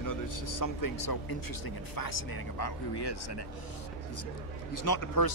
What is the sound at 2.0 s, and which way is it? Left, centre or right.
A man's voice, left.